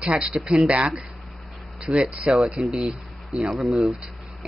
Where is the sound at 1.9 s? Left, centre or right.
Centre.